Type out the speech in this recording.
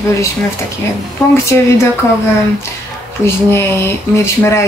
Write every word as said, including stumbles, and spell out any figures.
Byliśmy w takim jakby punkcie widokowym, później mieliśmy rajd.